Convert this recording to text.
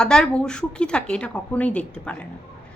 দাদার বউ সুখী থাকে এটা কখনোই দেখতে পারে না।